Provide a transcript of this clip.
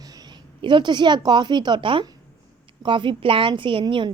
ఇది వచ్చేసి ఆ కాఫీ తోట, కాఫీ ప్లాంట్స్ ఇవన్నీ.